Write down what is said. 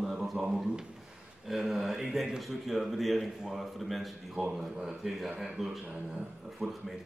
Wat we allemaal doen. En ik denk een stukje waardering voor de mensen die gewoon het hele jaar erg druk zijn voor de gemeente.